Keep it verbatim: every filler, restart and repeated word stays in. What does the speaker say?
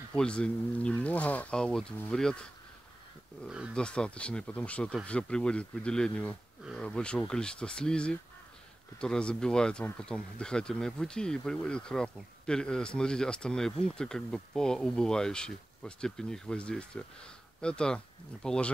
Пользы немного, а вот вред достаточный, потому что это все приводит к выделению большого количества слизи, которая забивает вам потом дыхательные пути и приводит к храпу. Теперь смотрите остальные пункты как бы по убывающей, по степени их воздействия. Это положение.